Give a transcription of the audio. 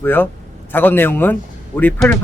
고요. 작업 내용은 우리